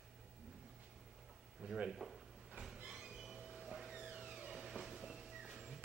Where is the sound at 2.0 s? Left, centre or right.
Centre.